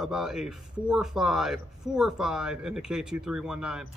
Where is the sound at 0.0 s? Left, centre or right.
Centre.